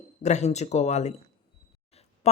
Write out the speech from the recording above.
గ్రహించుకోవాలి.